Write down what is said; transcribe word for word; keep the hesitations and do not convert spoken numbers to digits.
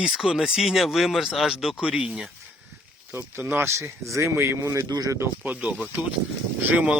Насіння вимерз аж до коріння. Тобто наші зими йому не дуже до вподоби. Тут жимолость.